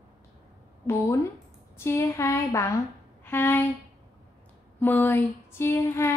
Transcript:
4 chia 2 bằng 2. 10 chia 2.